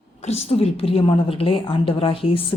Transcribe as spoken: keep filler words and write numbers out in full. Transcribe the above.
கிறிஸ்துவில் பிரியமானவர்களே, ஆண்டவராகிய இயேசு.